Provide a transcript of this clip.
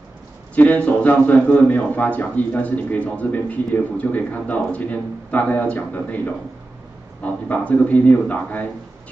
今天手上虽然各位没有发讲义，但是你可以从这边 PDF 就可以看到我今天大概要讲的内容。好，你把这个 PDF 打开。